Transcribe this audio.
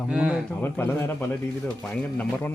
അവൻ പല നേരം പല രീതിയിൽ ഭയങ്കര നമ്പർ 1.